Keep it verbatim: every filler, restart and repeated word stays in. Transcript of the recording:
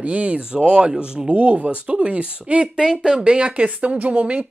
Nariz, olhos, luvas, tudo isso. E tem também a questão de um momento